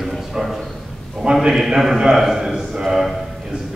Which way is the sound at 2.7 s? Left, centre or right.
Centre.